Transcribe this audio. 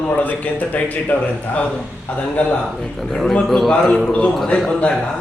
ಮಾಡೋದಕ್ಕೆ ಅಂತ ಟೈಟ್ಲ್ ಇಟ್ಟವ್ರೆ ಅಂತ. ಹೌದು. ಅದ್ ಹಂಗಲ್ಲ. ಗಂಡು ಮಕ್ಳು ಬಾರಲ್ಲಿ ಕುಡ್ದು ಮನೆಗೆ ಬಂದಾಗ.